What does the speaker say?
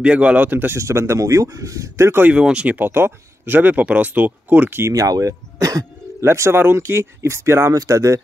Biegu, ale o tym też jeszcze będę mówił. Tylko i wyłącznie po to, żeby po prostu kurki miały lepsze warunki i wspieramy wtedy